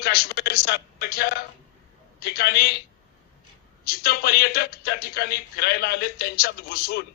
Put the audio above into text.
काश्मीर सारख्या ठिकाणी जिथं पर्यटक त्या ठिकाणी फिरायला आले त्यांच्यात घुसून.